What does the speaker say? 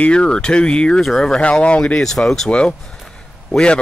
Year or 2 years or over how long it is, folks. Well, we have a